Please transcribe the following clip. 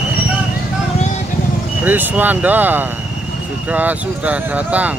Riswanda juga sudah datang.